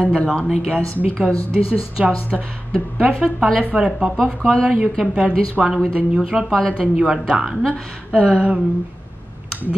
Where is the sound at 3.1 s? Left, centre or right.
Centre.